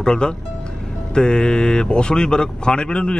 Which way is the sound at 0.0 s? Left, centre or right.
Left.